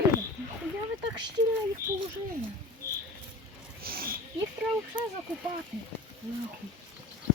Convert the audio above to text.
Нахуя ви так щільно їх положили? Їх треба вже закопати. Нахуй.